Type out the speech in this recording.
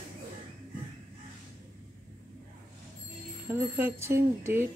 Manufacturing date.